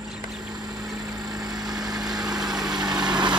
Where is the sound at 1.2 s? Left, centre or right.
Right.